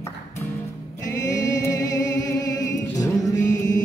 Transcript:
Angeline.